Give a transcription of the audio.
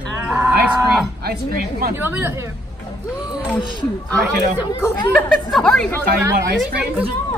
Ice cream, ice cream. Come on. You want me to here? Oh shoot. Come on, kiddo. Sorry. Ty, you want ice cream?